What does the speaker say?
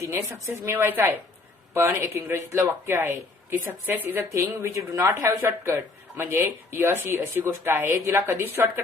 Success मिळवायचा आहे. पण एक इंग्रजीतलं वाक्य आहे की "Success is a thing which do not have shortcut." म्हणजे यश ही अशी गोष्ट आहे जिला कधीच शॉर्टकट.